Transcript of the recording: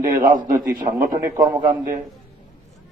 রাজনৈতিক সাংগঠনিক কর্মকাণ্ডে।